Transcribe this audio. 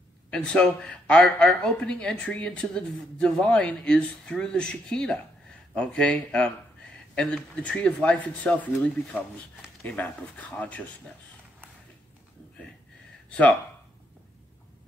And so our opening entry into the divine is through the Shekinah, okay? And the tree of life itself really becomes a map of consciousness. Okay. So,